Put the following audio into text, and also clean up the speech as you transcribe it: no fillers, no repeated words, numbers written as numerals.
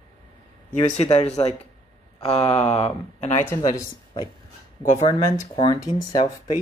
You will see there is like an item that is like government quarantine self-pay.